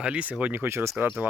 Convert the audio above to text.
Взагалі, сьогодні хочу розказати вам.